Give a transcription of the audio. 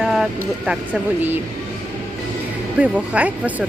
Так, це в олії. Пиво Хайква.